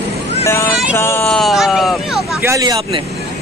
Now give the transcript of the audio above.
क्या लिया आपने?